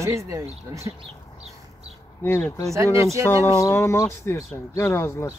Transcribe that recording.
200 demişdin. Neyini? Görürəm Sən neçəyə demişdin? Almaq istəyirsən. Gəl razılaş.